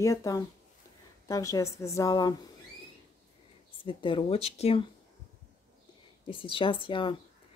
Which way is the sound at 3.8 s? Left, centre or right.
Left.